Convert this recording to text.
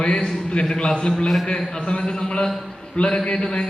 കുറേ സുഹൃത്തുക്കൾ, എന്റെ ക്ലാസ്സിലെ പിള്ളേരൊക്കെ ആ സമയത്ത് നമ്മള് പിള്ളേരൊക്കെ ആയിട്ട് ഭയങ്കര.